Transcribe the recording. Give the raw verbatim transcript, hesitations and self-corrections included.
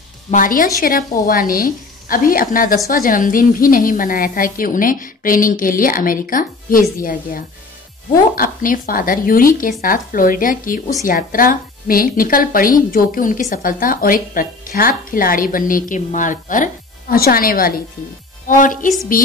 Maria Sharapova ने अभी अपना दसवां जन्मदिन भी नहीं मनाया था कि उन्हें ट्रेनिंग के लिए अमेरिका भेज दिया गया। वो अपने फादर यूरी के साथ फ्लोरिडा की उस यात्रा में निकल पड़ी जो कि उनकी सफलता और एक प्रख्यात खिलाड़ी बनने के मार्ग पर पहुंचाने वाली थी। और इस बीच।